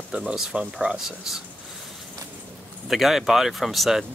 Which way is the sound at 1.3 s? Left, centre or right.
Centre.